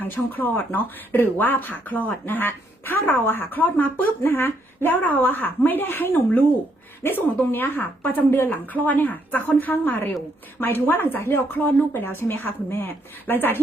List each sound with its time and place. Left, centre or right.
0.0 s speech: left